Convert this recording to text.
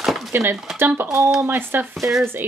I'm gonna dump all my stuff. There's a